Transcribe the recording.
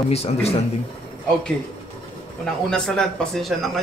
Misunderstanding. Okay. Unang-una sa lahat, pasensya na kayo.